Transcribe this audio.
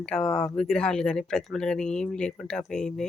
విగ్రహాలు గాని ప్రతిమలు గాని ఏమి లేకుండా పోయినాయి.